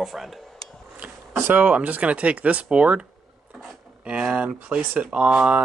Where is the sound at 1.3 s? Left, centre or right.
Right.